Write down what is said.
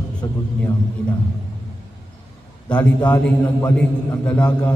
Sagot niyang ina. Dali-daling nagbalik ang dalaga.